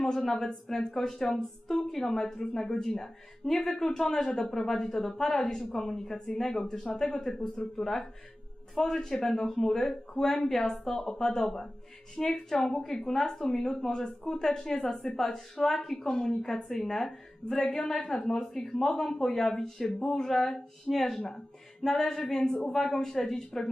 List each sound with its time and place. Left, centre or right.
0.0 s a woman's voice: centre
13.9 s a woman's voice: centre